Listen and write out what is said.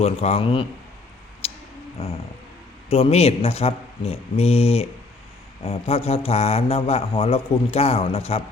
ส่วนของ ตัวมีดนะครับเนี่ยมี พระคาถานวหรคุณ9นะครับ